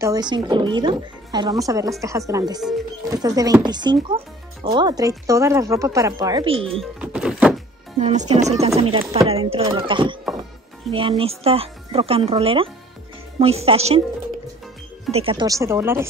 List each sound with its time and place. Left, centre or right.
0.0 s speech: centre
6.8 s music: centre
8.0 s speech: right
15.0 s speech: right